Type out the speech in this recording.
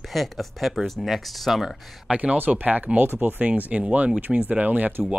peck of peppers next summer. I can also pack multiple things in one, which means that I only have to